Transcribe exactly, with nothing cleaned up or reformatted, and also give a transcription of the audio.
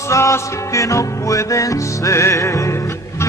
Cosas que no pueden ser.